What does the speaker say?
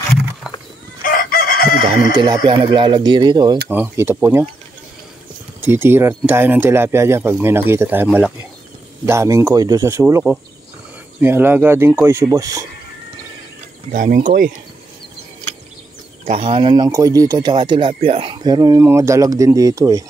Daming tilapia naglalagi rito eh. Oh, kita po nyo. Titira tayo ng tilapia dyan pag may nakita tayo malaki. Daming koi doon sa sulok oh. May alaga din koi si boss. Daming koi. Tahanan ng koi dito tsaka tilapia. Pero may mga dalag din dito eh.